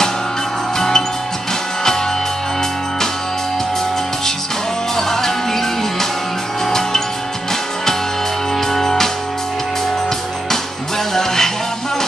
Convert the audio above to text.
She's all I need. Well, I had my